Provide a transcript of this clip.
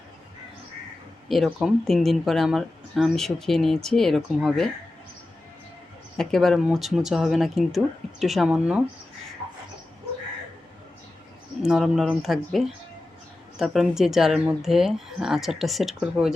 এরকম 3 দিন পরে আমি শুকিয়ে নিয়েছি, এরকম হবে। একেবারে মুচমুচে হবে না, কিন্তু একটু সামান্য নরম নরম থাকবে। তারপর আমি যে জারের মধ্যে আচারটা সেট করবো, ওই